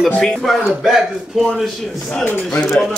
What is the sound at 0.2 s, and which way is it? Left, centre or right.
Speech, centre.